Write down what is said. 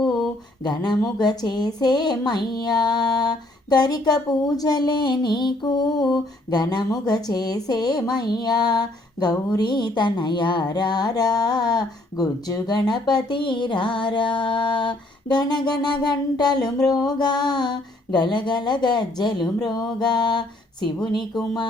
ఘనముగ చేసేమయ్యా. గరిక పూజలే నీకు ఘనముగ చేసేమయ్యా. గౌరీ తనయారారా గుజ్జు గణపతి రారా. గణగణ గంటలు మ్రోగా గలగల గజ్జలు మ్రోగా శివుని కుమార.